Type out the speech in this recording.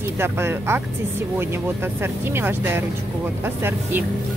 Да, по акции сегодня. Вот ассорти, Милаш, дай ручку. Вот ассорти.